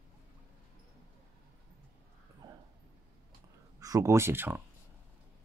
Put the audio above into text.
竖钩写长。